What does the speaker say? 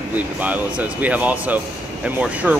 Believe the Bible. It says, we have also a more sure